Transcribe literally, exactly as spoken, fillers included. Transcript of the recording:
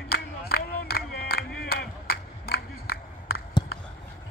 Solo millennium.